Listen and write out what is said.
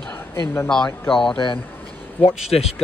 In the night garden. Watch this,